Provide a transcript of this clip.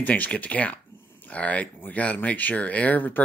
Things get to count. All right, we got to make sure every